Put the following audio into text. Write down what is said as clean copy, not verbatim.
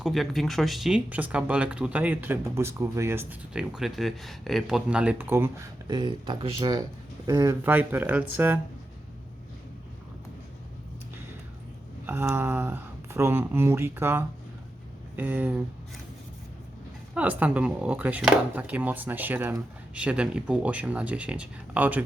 Jak w większości, przez kabelek tutaj. Tryb błyskowy jest tutaj ukryty pod nalepką. Także Viper LC from Muurikka. A stan bym określił na takie mocne 7, 7,5, 8 na 10. A oczywiście.